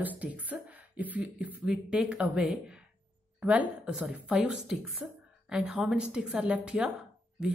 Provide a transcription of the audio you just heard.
Sticks. If we take away 5 sticks, and how many sticks are left here? We